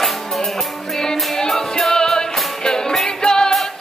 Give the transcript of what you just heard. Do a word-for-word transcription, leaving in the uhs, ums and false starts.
Sin ilusión en mi corazón.